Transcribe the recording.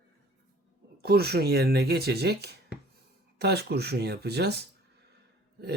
Kurşun yerine geçecek taş kurşun yapacağız.